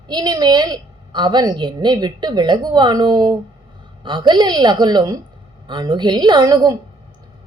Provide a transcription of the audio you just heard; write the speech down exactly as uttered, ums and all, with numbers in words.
இனிமேல் அவன் என்னை விட்டு விலகுவானோ? அகலில் அகலும், அணுகில் அணுகும்.